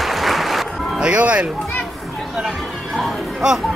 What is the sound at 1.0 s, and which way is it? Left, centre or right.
Speech, right.